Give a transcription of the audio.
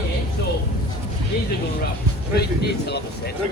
So these are going to have 3 detail.